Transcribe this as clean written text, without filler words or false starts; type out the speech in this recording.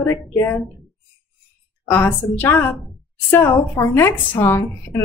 Again. Awesome job. So for our next song, and